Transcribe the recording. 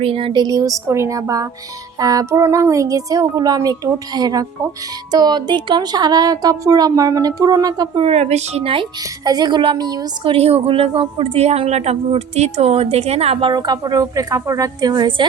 না, daily use করি না বা পুরোনো হয়ে গেছে, ওগুলো আমি একটু উঠায় রাখবো। তো দেখলাম সারা কাপড় আমার মানে পুরোনো কাপড় বেশি নাই, যেগুলো আমি ইউজ করি ওগুলো কাপড় দিয়ে আংলাটা ভর্তি। তো দেখেন আবারও কাপড়ের উপরে কাপড় রাখতে হয়েছে।